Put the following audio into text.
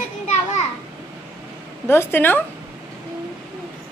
తింటావా? దోశ తిను.